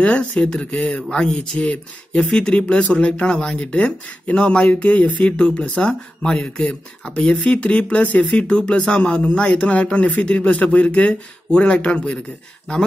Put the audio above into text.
சேர்த்துருக்கு, வாங்கிச்சு. Fe3+ ஒரு எலக்ட்ரானை வாங்கிட்டு என்ன மாறி இருக்கு? Fe2+ஆ மாறி இருக்கு. அப்ப Fe3+ Fe2+ஆ மாறணும்னா எத்தனை எலக்ட்ரான் Fe3+ போயிருக்கு? ஒரு எலக்ட்ரான் போயிருக்கு. நமக்கு.